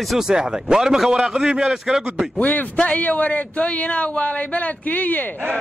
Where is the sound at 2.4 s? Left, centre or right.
Left.